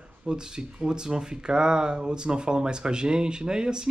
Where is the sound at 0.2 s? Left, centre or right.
Centre.